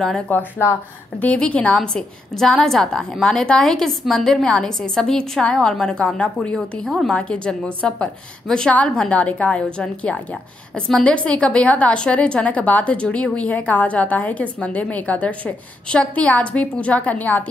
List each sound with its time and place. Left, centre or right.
0.3 s a woman's voice: left
1.8 s a woman's voice: centre
10.7 s a woman's voice: centre
11.0 s a woman's voice: centre